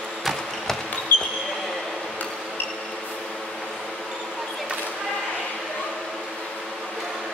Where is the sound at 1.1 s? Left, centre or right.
Left.